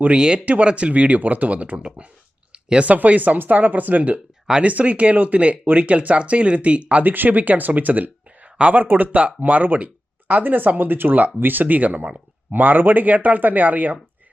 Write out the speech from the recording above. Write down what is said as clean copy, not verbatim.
ഒരു ഏറ്റുപറച്ചിൽ വീഡിയോ പുറത്തു വന്നിട്ടുണ്ട്. SFI സംസ്ഥാന പ്രസിഡന്റ് അനുശ്രീ കേലോത്തിനെ ഒരിക്കൽ ചർച്ചയിലിരുത്തി അധിക്ഷേപിക്കാൻ ശ്രമിച്ചതിൽ അവർ കൊടുത്ത മറുപടി, അതിനെ സംബന്ധിച്ചുള്ള വിശദീകരണമാണ്. മറുപടി കേട്ടാൽ തന്നെ അറിയാം.